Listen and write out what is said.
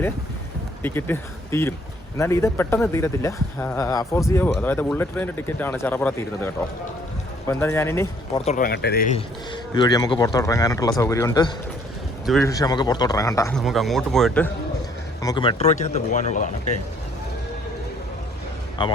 Ticket തീരും. എന്നാൽ ഇത് പെട്ടെന്ന് തീരത്തില്ല. അഫോർസിയോ, അതായത് ബുള്ളറ്റ് ട്രെയിനിന്റെ ടിക്കറ്റാണ് ചറപറ തീരുന്നത് കേട്ടോ. അപ്പോൾ എന്തായാലും ഞാനിനി പുറത്തോട്ടിറങ്ങട്ടെ. ഇതുവഴി നമുക്ക് പുറത്തോട്ടിറങ്ങാനായിട്ടുള്ള സൗകര്യമുണ്ട്. ഇതുവഴി പക്ഷേ നമുക്ക് പുറത്തോട്ടിറങ്ങണ്ട, നമുക്ക് അങ്ങോട്ട് പോയിട്ട് നമുക്ക് മെട്രോയ്ക്കകത്ത് പോകാനുള്ളതാണ്. ഓക്കെ. അപ്പോൾ.